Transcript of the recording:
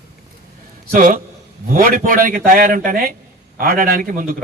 So ఓడిపోవడానికి తయారుంటేనే ఆడడానికి ముందుకు.